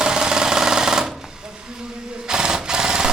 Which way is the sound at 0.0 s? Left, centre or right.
Centre.